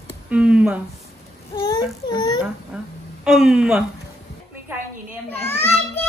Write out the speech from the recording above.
Minh Khang nhìn em này.